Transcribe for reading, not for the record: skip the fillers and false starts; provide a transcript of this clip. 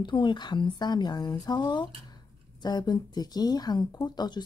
몸통을 감싸면서 짧은뜨기 한 코 떠주세요.